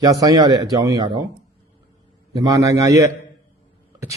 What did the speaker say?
ရပ်ဆိုင်းရတဲ့အကြောင်းရင်းကတော့မြန်မာနိုင်ငံရဲ့